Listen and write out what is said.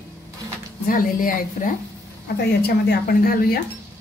झालेले आहे फ्राय. आता याच्यामध्ये आपण घालूया.